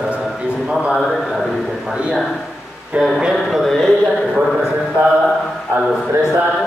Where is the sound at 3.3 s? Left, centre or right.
Centre.